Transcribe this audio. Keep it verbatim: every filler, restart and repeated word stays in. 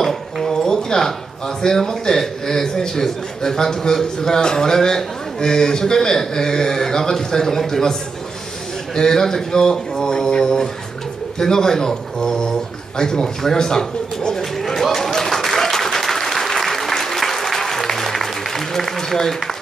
大きな声援を持って、えー、選手、監督、それから我々、えー、一生懸命、えー、頑張っていきたいと思っております。えー、なんと昨日、天皇杯の相手も決まりました。えー、じゅうにがつの試合。